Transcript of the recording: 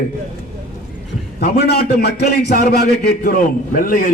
தமிழ்நாட்டு மக்களின் சார்பாக கேட்கிறோம், வெள்ளை.